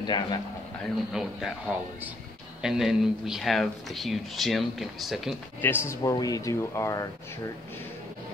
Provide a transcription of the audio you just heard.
Down that hall. I don't know what that hall is. And then we have the huge gym. Give me a second. This is where we do our church.